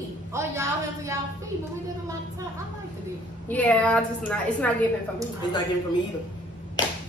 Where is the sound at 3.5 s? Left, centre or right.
Centre.